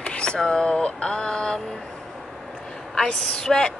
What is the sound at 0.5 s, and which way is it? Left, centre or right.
Speech, left.